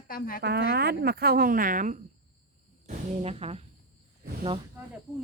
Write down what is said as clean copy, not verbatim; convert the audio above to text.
ตามหา ป๊าดมาเข้าห้องน้ำ นี่นะคะ เนาะ ก็เดี๋ยวพรุ่ง